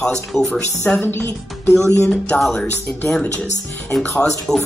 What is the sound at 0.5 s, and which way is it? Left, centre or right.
Speech, centre.